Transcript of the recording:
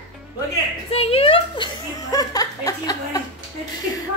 Look it! Is that you? It's you, buddy. It's you, buddy. It's you, buddy.